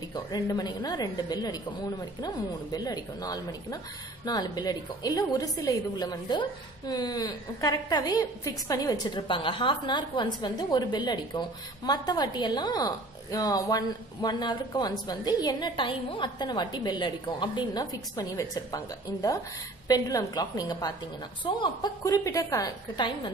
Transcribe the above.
அடிக்கும். 2 மணிக்குனா 2 பெல் அடிக்கும், 3 மணிக்குனா 3 பெல் அடிக்கும், 4 மணிக்குனா 4 பெல் அடிக்கும். இல்லை ஒரு சில இதுல வந்து கரெக்டாகவே ஃபிக்ஸ் பண்ணி வச்சுட்டு இருப்பாங்க. ஹாஃப் அன் ஹவருக்கு ஒன்ஸ் வந்து ஒரு பெல் அடிக்கும், மற்ற வாட்டியெல்லாம் ஒன் ஹவருக்கு ஒன்ஸ் வந்து என்ன டைமோ அத்தனை வாட்டி பெல் அடிக்கும் அப்படின்னு தான் ஃபிக்ஸ் பண்ணி வச்சிருப்பாங்க இந்த பெண்டுலம் கிளாக் நீங்க பாத்தீங்கன்னா. ஸோ அப்ப குறிப்பிட்ட டைம்.